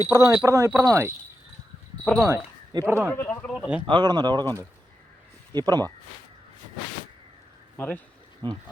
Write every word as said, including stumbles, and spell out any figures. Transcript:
ഇപ്പുറത്ത് ഇപ്പുറത്ത് ഇപ്പുറത്ത് നന്നായി, ഇപ്പുറത്ത് നന്നായി, ഇപ്പുറത്ത് നന്നായി. അവിടെ കിടന്നുണ്ട്, അവിടെ കിടന്നുണ്ട്. ഇപ്പുറം വാ. മാറി. ഉം.